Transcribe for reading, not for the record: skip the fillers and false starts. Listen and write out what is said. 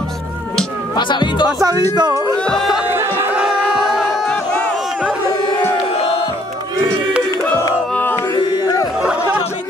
¡Pasa, Vito! ¡Pasa, Vito!